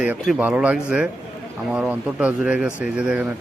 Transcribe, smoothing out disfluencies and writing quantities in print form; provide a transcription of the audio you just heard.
এতই ভালো লাগছে, আমার অন্তরটা জুড়ে গেছে। এই যে দেখেন।